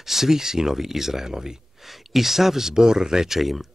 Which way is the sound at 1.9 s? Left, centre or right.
Centre.